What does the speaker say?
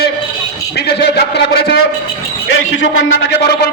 বিদেশে যাত্রা করেছে। এই শিশু কন্যাটাকে বড়।